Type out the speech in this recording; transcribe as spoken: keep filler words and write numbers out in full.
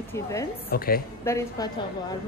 Events. Okay. That is part of our